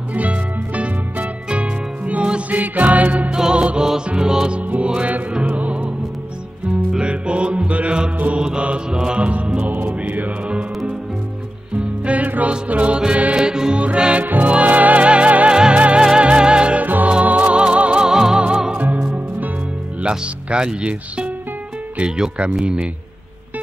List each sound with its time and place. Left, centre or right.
0.1 s music: right
3.3 s music: centre
4.6 s music: right
6.9 s music: centre
8.4 s mantra: centre
9.6 s music: right
11.7 s music: right
13.4 s music: centre
14.2 s music: right
16.8 s music: right; by 18.4 s centre
18.8 s music: right
20.0 s speech: right